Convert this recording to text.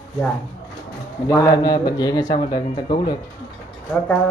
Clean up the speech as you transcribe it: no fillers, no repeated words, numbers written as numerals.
Dạ. Mình đưa lên bệnh viện rồi xong rồi người ta cứu được. Đó.